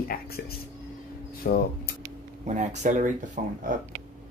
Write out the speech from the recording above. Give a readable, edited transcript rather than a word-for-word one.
Axis. So when I accelerate the phone up,